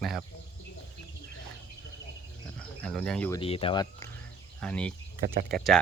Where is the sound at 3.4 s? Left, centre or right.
Centre.